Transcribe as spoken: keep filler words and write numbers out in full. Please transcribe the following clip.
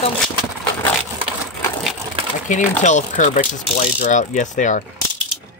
I can't even tell if Kerbex's blades are out. Yes, they are.